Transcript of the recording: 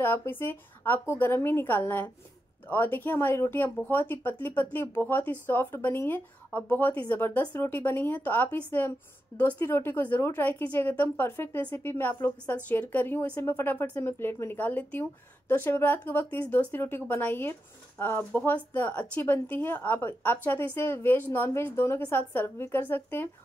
आप इसे आपको गर्म ही निकालना है। और देखिए हमारी रोटियां बहुत ही पतली पतली, बहुत ही सॉफ्ट बनी है और बहुत ही ज़बरदस्त रोटी बनी है। तो आप इस दोस्ती रोटी को ज़रूर ट्राई कीजिएगा। एकदम परफेक्ट रेसिपी मैं आप लोगों के साथ शेयर कर रही हूँ। इसे मैं फटाफट से मैं प्लेट में निकाल लेती हूँ। तो शब बारात के वक्त इस दोस्ती रोटी को बनाइए, बहुत अच्छी बनती है। आप चाहते इसे veg non veg दोनों के साथ सर्व भी कर सकते हैं।